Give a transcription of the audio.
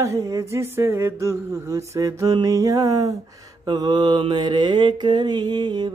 जिसे दूर से दुनिया, वो मेरे करीब।